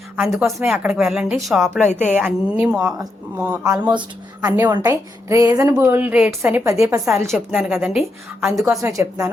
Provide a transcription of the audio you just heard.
అందుకోసమే అక్కడికి వెళ్ళండి. షాప్లో అయితే అన్నీ ఆల్మోస్ట్ అన్నీ ఉంటాయి. రీజనబుల్ రేట్స్ అని పదే పది సార్లు చెప్తున్నాను కదండి, అందుకోసమే చెప్తున్నాను.